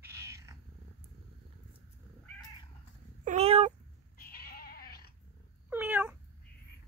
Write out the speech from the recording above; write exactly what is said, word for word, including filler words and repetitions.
Meow. Meow.